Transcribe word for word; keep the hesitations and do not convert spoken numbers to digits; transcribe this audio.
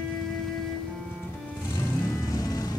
(no speech)